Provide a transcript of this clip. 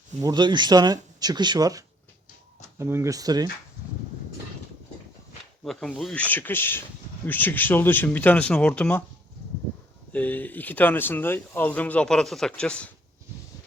Burada 3 tane çıkış var. Hemen göstereyim. Bakın bu 3 çıkış. 3 çıkışlı olduğu için bir tanesini hortuma, iki tanesini de aldığımız aparata takacağız.